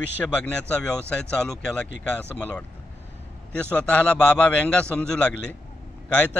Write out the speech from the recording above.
भविष्य बघण्याचा व्यवसाय चालू केला की काय असं मला वाटतं. ते स्वतःला बाबा वेंगा समजू लागले. काय तर.